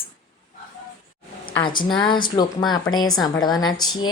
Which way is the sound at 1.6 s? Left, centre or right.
Centre.